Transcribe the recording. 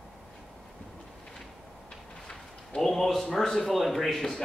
O most merciful and gracious